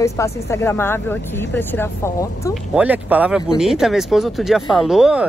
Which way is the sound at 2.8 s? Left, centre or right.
Centre.